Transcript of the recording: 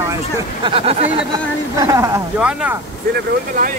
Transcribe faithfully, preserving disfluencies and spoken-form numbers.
No sé si le van a salir buenos. Joana, si le pregunto a la